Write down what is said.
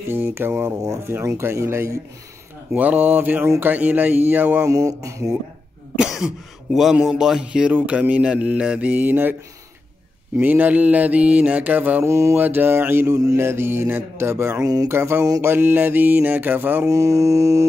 فيك ورافعك إلي ومطهرك من الذين كفروا وجاعل الذين اتبعوك فوق الذين كفروا.